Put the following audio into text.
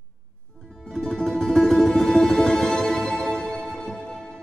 (no speech)